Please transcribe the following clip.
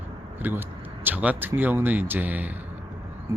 그리고 저 같은 경우는 이제